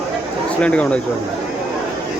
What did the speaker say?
ఎక్సలెంట్గా ఉండదు చూడండి.